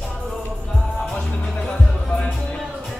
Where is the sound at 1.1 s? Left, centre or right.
Centre.